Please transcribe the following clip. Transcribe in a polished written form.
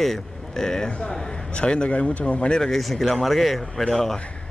Sabiendo que hay muchos compañeros que dicen que lo amargué, pero.